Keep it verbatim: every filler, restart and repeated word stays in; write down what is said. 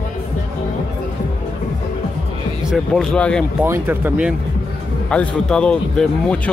Ese Volkswagen Pointer también ha disfrutado de mucho.